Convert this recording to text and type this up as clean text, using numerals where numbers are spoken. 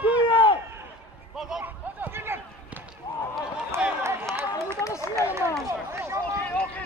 Doe je! Je moet alles sneller, man.